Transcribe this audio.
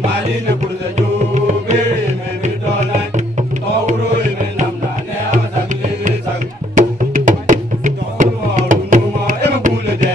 Mali ne kurza jo bere me mi dolai. Tawuro me namna ne.